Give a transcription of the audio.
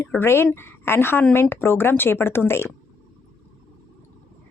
Rain enhancement programme చేపడుతుంది.